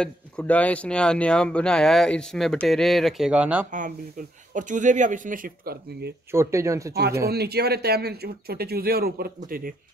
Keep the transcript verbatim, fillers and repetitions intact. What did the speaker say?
खुड्डा इसने नया बनाया है, इसमें बटेरे रखेगा ना? हाँ बिल्कुल, और चूजे भी आप इसमें शिफ्ट कर देंगे। छोटे जो से चूजे हैं। और नीचे वाले तय में छोटे चूजे और ऊपर बटेरे।